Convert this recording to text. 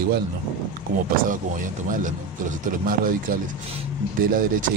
Igual, ¿no? Como pasaba con Ollanta Humala, ¿no? Que los sectores más radicales de la derecha.